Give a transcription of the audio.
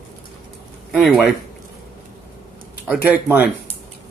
Anyway, I take my